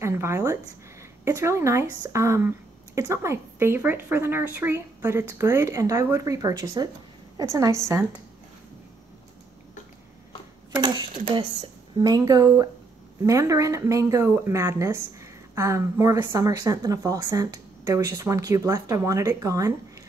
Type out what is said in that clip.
And violets. It's really nice. It's not my favorite for the nursery, but it's good and I would repurchase it. It's a nice scent. Finished this Mandarin Mango Madness. More of a summer scent than a fall scent. There was just one cube left. I wanted it gone.